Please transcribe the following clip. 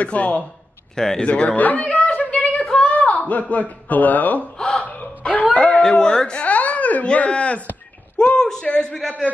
The call. Okay, is it going to work? Oh my gosh, I'm getting a call. Look, look. Hello? It works. It works? Yeah, it works. Yes. Woo, Sharers, we got the